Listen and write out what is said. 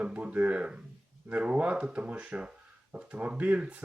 Буде нервувати, тому що автомобіль це.